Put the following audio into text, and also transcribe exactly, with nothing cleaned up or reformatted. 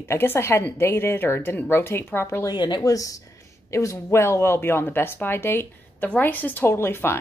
I guess I hadn't dated or didn't rotate properly, and it was it was well, well beyond the best by date. The rice is totally fine.